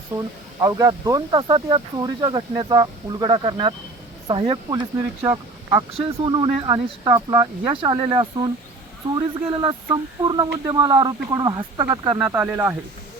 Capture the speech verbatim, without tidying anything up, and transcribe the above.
असून अवघ्या दोन तासात या चोरीच्या घटनेचा उलगडा करण्यात सहाय्यक पोलीस निरीक्षक अक्षय सोनवणे आणि स्टाफला यश आलेले असून चोरीस गेलेला संपूर्ण मुद्देमाल आरोपीकडून हस्तगत करण्यात आलेला आहे.